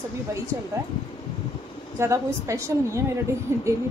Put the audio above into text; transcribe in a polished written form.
अभी वही चल रहा है, ज़्यादा कोई स्पेशल नहीं है मेरा डेली।